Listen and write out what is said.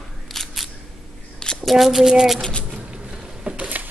You're weird.